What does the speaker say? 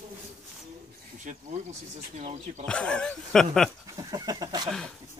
Už je tvůj, musíš se s ním naučit pracovat.